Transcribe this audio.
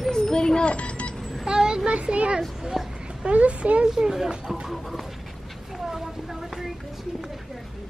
Splitting up. That is my sand. Where's the sand?